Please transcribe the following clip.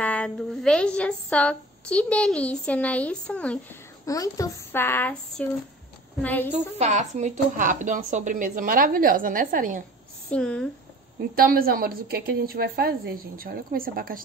Veja só que delícia, não é isso, mãe? Muito fácil, não é isso, Muito fácil, muito rápido, uma sobremesa maravilhosa, né, Sarinha? Sim. Então, meus amores, o que é que a gente vai fazer, gente? Olha como esse abacaxi